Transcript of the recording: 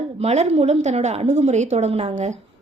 மலர் மூலம் தன்னோட அணுகுமுறையை தொடங்கினாங்க.